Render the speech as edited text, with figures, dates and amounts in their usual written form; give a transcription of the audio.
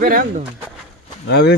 Esperando. A ver.